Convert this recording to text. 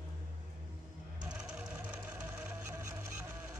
(no speech)